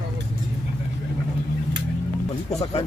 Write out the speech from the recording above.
Nico sagt.